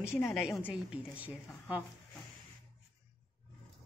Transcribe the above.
我们现在来用这一笔的写法哈。